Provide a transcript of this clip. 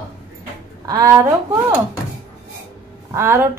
आरव को, आरव।